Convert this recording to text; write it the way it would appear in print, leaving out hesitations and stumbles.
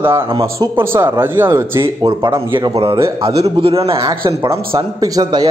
நம்ம super star Rajinikanth வச்சு ஒரு படம் இயக்க போறாரு. அதிர்புதிரான ஆக்ஷன் படம் சன் பிக்சர்.